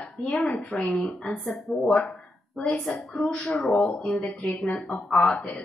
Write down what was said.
Parent training and support plays a crucial role in the treatment of autism.